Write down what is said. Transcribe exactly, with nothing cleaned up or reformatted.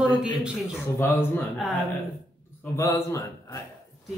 Total game changer. חבל הזמן. Um, חבל הזמן.